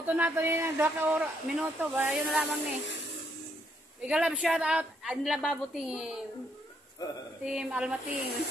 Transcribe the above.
Ito na ito ni duha ka minuto ba yun na lamang ni. Mega love shout out Anla Babo Team. Team Alma Team.